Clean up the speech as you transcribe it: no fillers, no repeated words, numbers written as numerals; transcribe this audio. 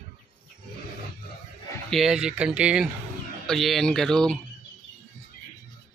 ये है जी कंटीन और ये इनके रूम।